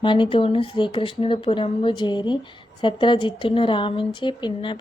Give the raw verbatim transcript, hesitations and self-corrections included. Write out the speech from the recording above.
మణితోను శ్రీకృష్ణుడు పురంబు జేరి సత్రాజిత్తును రావించి పిన్న.